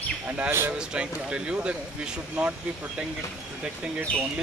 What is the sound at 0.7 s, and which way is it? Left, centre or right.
Speech, centre.